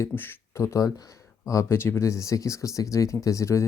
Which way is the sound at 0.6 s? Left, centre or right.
Left.